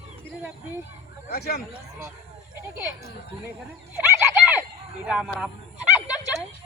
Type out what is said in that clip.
Action. এটা কে? তুমি এখানে? এটা কে? এটা আমার আব্বু। একদম চুপ।